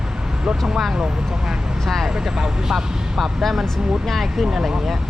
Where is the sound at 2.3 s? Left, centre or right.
Right.